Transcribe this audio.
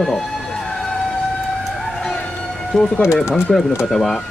の長宗我部ファンクラブの方は。